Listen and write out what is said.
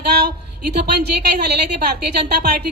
गाव इथं पण जे काही झालेलं आहे ते भारतीय जनता पार्टी.